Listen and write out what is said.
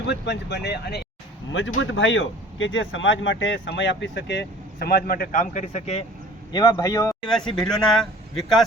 મજબૂત પંચ બને અને મજબૂત ભાઈઓ કે જે સમાજ માટે સમય આપી શકે, સમાજ માટે કામ કરી શકે એવા ભાઈઓ આદિવાસી ભીલોના વિકાસ.